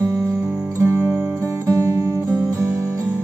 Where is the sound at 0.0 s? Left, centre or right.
Right.